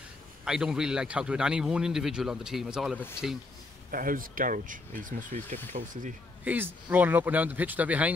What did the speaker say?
I don't really like talking about any one individual on the team. It's all about the team. How's Gearóid? He's getting close, is he? He's running up and down the pitch there behind.